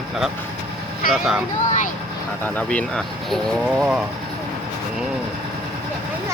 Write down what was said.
นะครับ มาสด้า3 ด้วย ฐานาวินอ่ะ โอ้